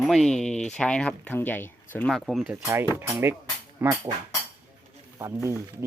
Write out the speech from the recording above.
ไม่ใช้นะครับทางใหญ่ ส่วนมากผมจะใช้ทางเล็กมากกว่า ปั่นดี